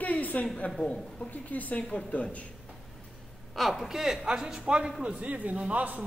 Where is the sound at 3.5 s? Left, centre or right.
Centre.